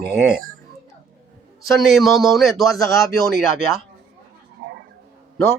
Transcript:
နဲ့ စနေမောင်မောင်နဲ့သွားစကားပြောနေတာဗျာနော်။